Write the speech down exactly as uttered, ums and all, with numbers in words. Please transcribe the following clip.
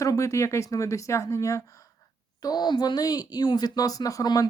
Зробити якесь нове досягнення, то вони і у відносинах романтичних.